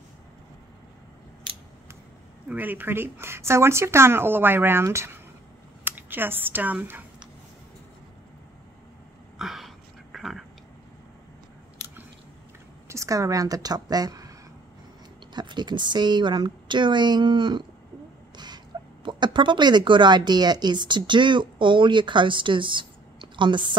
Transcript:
Really pretty. So once you've done it all the way around, just go around the top there. Hopefully you can see what I'm doing. Probably the good idea is to do all your coasters on the